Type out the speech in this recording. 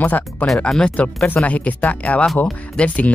Vamos a poner a nuestro personaje que está abajo del signo.